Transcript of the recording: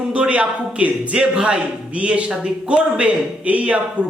সুন্দরী আপুকে যে ভাই বিয়ে শাদী করবেন, এই আপুর